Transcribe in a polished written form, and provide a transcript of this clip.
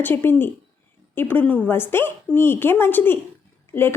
చెప్పింది. ఇప్పుడు నువ్వు వస్తే నీకే మంచిది. లేక.